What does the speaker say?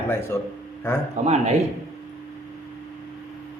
ไลฟ์สด ฮะ เข้ามาอันไหน